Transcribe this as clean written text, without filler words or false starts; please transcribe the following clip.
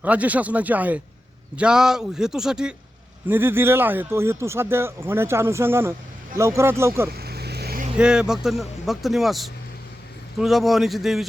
राज्य शासनाची आहे. ज्या हेतूसाठी निधी दिलेला आहे तो हेतू साध्य होण्याच्या अनुषंगानं लवकरात लवकर हे भक्तनिवास तुळजाभवानीची देवीच्या.